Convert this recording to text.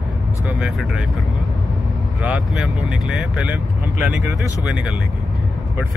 उसका मैं फिर ड्राइव करूँगा। रात में हम लोग निकले हैं, पहले हम प्लानिंग कर रहे थे सुबह निकलने की, बट फिर।